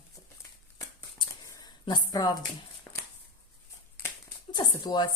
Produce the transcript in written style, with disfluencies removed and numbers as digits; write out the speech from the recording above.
Насправді, це ситуація.